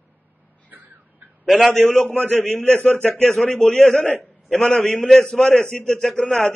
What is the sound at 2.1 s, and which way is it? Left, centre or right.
Speech, left.